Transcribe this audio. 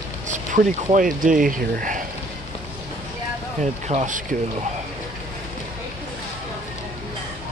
It's a pretty quiet day here at Costco.